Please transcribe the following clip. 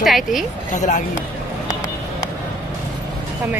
بتاعت إيه؟ بتاعت العجين. تمام.